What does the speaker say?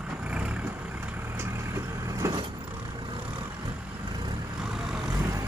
(no speech)